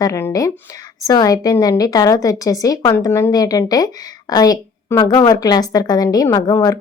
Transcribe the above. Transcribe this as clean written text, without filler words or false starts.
So అయిపోయిందండి. తర్వాత వచ్చేసి కొంతమంది ఏంటంటే మగ్గం వర్క్లు వేస్తారు కదండి. మగ్గం వర్క్.